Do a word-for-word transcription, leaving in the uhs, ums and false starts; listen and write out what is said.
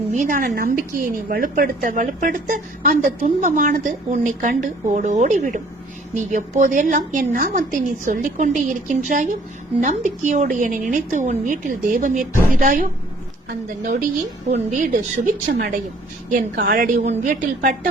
மீதான நம்பிக்கையை நீ வலுப்படுத்த வலுப்படுத்த அந்த துன்பமானது உன்னை கண்டு ஓடோடி விடும். நீ எப்போதெல்லாம் என் நாமத்தை நீ சொல்லிக்கொண்டே இருக்கின்றாயோ, நம்பிக்கையோடு என்னை நினைத்து உன் வீட்டில் தீபம் ஏற்றுகிறாயோ, அந்த நொடியே உன் வீடு சுபிட்சமடையும். என் காலடி உன் வீட்டில் பட்ட.